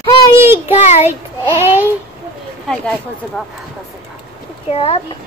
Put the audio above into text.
Hi guys. Hi guys, let's zip up. Let's zip up. Up.